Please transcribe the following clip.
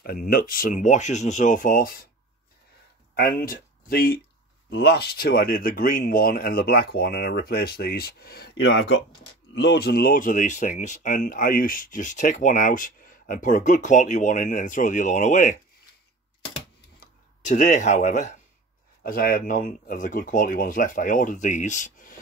And nuts and washers and so forth. And the last two I did, the green one and the black one, and I replaced these. You know, I've got loads and loads of these things, and I used to just take one out and put a good quality one in and throw the other one away. Today, however, as I had none of the good quality ones left, I ordered these.